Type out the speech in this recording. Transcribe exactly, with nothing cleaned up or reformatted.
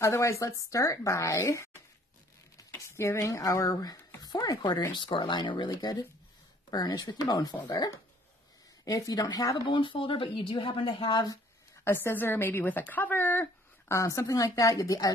Otherwise, let's start by giving our four and a quarter inch score line a really good burnish with your bone folder. If you don't have a bone folder, but you do happen to have a scissor, maybe with a cover, um, something like that, the